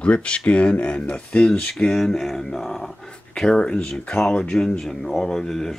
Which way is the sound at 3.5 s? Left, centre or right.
Centre.